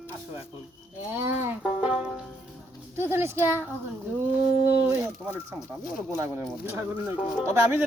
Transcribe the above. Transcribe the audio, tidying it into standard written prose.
আসো এখন। এক। তুই গনিস কে? ও গনবি। দুই। তোমার ইচ্ছা মতো, আমি ওর গুণাগুণের মধ্যে। তবে আমি।